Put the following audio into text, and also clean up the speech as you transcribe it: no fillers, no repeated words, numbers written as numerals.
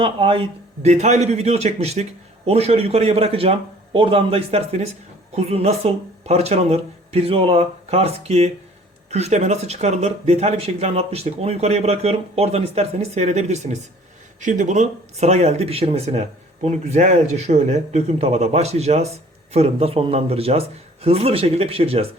Ait detaylı bir video çekmiştik. Onu şöyle yukarıya bırakacağım. Oradan da isterseniz kuzu nasıl parçalanır, pirzola, karski, küşleme nasıl çıkarılır detaylı bir şekilde anlatmıştık. Onu yukarıya bırakıyorum. Oradan isterseniz seyredebilirsiniz. Şimdi bunu sıra geldi pişirmesine. Bunu güzelce şöyle döküm tavada başlayacağız. Fırında sonlandıracağız. Hızlı bir şekilde pişireceğiz.